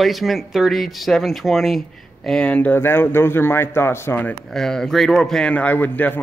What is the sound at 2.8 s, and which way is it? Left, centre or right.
Speech, left.